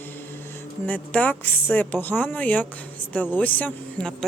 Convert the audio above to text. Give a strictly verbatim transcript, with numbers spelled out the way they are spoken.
Не так все погано, як здалося на.